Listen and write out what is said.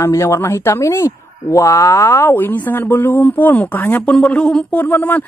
Ambil yang warna hitam ini. Wow, ini sangat berlumpur. Mukanya pun berlumpur, teman-teman.